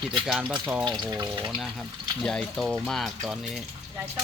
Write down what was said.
กิจการป้าซอโอ้โหนะครับ ใหญ่โตมากตอนนี้ ใหญ่โต